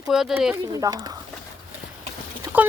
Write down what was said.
보여드리겠습니다.